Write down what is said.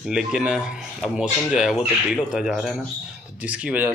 लेकिन अब मौसम जो है वो तब्दील होता जा रहा है ना, तो जिसकी वजह।